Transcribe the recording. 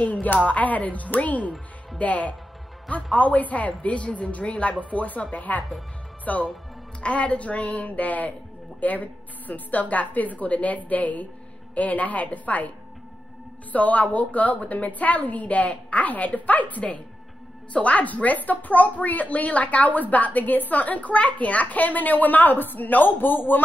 Y'all, I had a dream that I've always had visions and dreams like before something happened. So I had a dream that some stuff got physical the next day and I had to fight. So I woke up with the mentality that I had to fight today. So I dressed appropriately like I was about to get something cracking. I came in there with my snow boot with